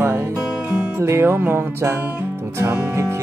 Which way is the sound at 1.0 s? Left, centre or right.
Right.